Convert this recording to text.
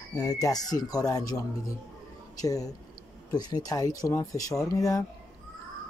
دستی این کار رو انجام می‌دیم که دکمه تایید رو من فشار می‌دم.